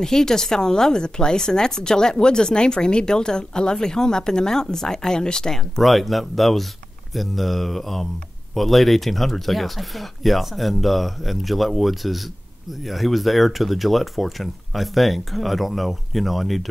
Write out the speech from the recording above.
He just fell in love with the place, and that's Gillette Woods' name for him. He built a lovely home up in the mountains, I understand. Right, and that was in the late 1800s, I guess. I think yeah, and Gillette Woods is, yeah, he was the heir to the Gillette fortune, I think. I don't know. You know, I need to